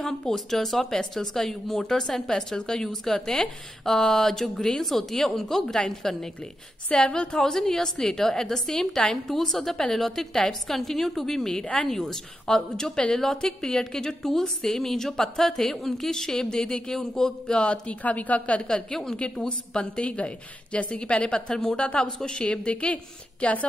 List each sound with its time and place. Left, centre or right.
0.3 s a woman's voice: centre
6.9 s a woman's voice: left
7.3 s a woman's voice: centre
18.0 s a woman's voice: left
18.6 s a woman's voice: centre
19.8 s a woman's voice: left